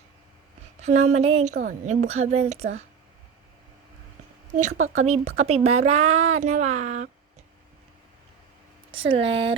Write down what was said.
ทำน้องมาได้ไงก่อนในบุคคลเวนจ้ะ นี่เขาบอกคาปิบาร่าน่ารัก เสร็จแล้ว